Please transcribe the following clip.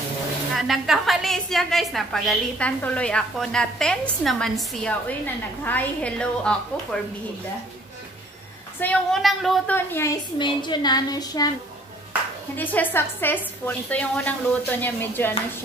Nagkamali siya, guys. Napagalitan tuloy ako. Na tense naman siya. Uy, na nag-hi, hello ako for bida. So, yung unang luto niya is medyo na ano siya. Hindi siya successful. Ito yung unang luto niya. Medyo ano siya.